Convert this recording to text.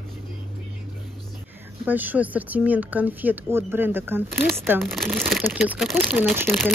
Большой ассортимент конфет от бренда Конфеста. Есть вот такие вот с кокосовой начинкой.